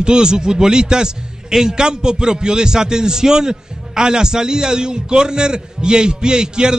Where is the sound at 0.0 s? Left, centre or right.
Right.